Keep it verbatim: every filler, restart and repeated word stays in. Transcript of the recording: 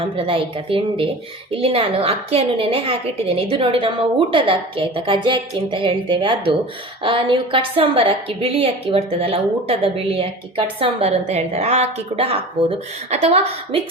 ಸಾಂಪ್ರದಾಯಿಕ ತಿಂಡಿ. ಇಲ್ಲಿ ನಾನು ಅಕ್ಕಿಯನ್ನು ನೆನೆ ಹಾಕಿಟ್ಟಿದ್ದೇನೆ. ಇದು ನೋಡಿ ನಮ್ಮ ಊಟದ ಅಕ್ಕಿ ಆಯಿತಾ, ಕಜೆ ಅಕ್ಕಿ ಅಂತ ಹೇಳ್ತೇವೆ ಅದು. ನೀವು ಕಟ್ಸಾಂಬಾರ್ ಅಕ್ಕಿ, ಬಿಳಿ ಅಕ್ಕಿ ಬರ್ತದಲ್ಲ, ಊಟದ ಬಿಳಿ ಅಕ್ಕಿ, ಕಟ್ಸಾಂಬಾರ್ ಅಂತ ಹೇಳ್ತಾರೆ, ಆ ಅಕ್ಕಿ ಕೂಡ ಹಾಕ್ಬೋದು. ಅಥವಾ ಮಿಕ್ಸ್.